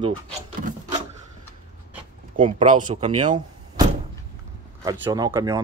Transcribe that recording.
Comprar o seu caminhão, adicionar o caminhão.